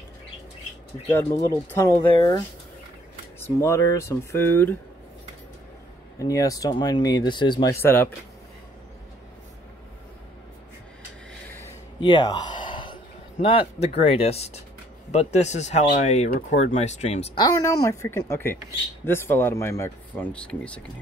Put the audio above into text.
We've got a little tunnel there, some water, some food, and yes, don't mind me, this is my setup. Yeah, not the greatest, but this is how I record my streams. Oh no, my freaking... Okay, this fell out of my microphone. Just give me a second here.